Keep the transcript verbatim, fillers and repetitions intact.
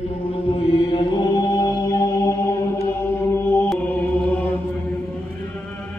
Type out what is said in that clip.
Mântuirea lor, Domnului.